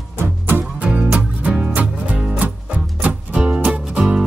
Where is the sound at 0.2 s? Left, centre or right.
Right.